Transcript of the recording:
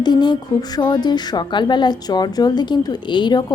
দিনে খুব সহজে সকালবেলা চটজলদি কিন্তু এই রকম।